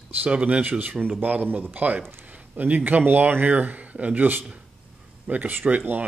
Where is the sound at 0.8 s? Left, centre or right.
Right.